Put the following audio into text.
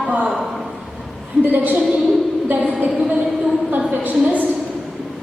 Direction team that is equivalent to perfectionist.